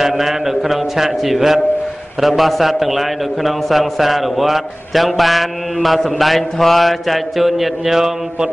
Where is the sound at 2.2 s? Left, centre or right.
Centre.